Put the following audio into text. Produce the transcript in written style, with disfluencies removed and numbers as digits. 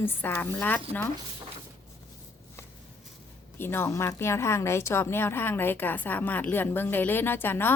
สามรัฐเนาะ พี่น้องมักแนวทางใดชอบแนวทางใดก็สามารถเลื่อนเบิ่งได้เลยเนาะจ้ะเนาะ